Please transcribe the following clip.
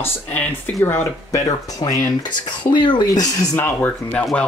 And figure out a better plan, because clearly this is not working that well.